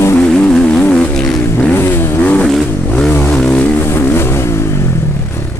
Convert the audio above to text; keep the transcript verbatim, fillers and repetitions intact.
(no speech)